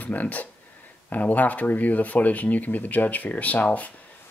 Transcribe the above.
We'll have to review the footage and you can be the judge for yourself.